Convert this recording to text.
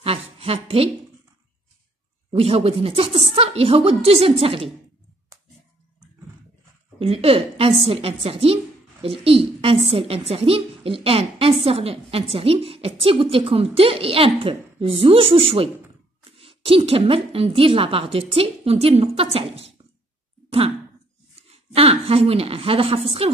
هاي ها P، ويهود هنا تحت السطر، يهود deux interlignes، ال E un seul interligne، ال I un seul interligne، ال N un seul interligne، ال T قلت لكم deux et un peu، زوج وشوي. كي نكمل ندير la barre de T وندير النقطة تاع ال I. Pain un، ها هنا هذا حرف صغير.